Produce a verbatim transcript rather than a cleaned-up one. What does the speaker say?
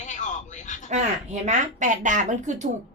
ให้ออกเลยค่ะ อ่า เห็นไหมแปดดาบมันคือถูก